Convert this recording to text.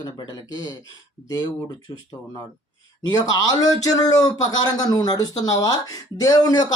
బిడ్డలకి దేవుడు చూస్తూ ఉన్నాడు. నీ యొక్క ఆలోచనల ప్రకారంగా నువ్వు నడుస్తున్నావా? దేవుని యొక్క